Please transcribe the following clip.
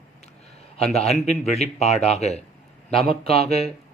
அந்த அன்பின் வெளிப்பாடாக நமக்காக.